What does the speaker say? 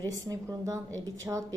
Resmi kurumdan bir kağıt.